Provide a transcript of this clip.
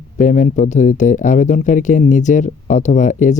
Payment পদ্ধতিতে আবেদনকারীকে নিজের অথবা।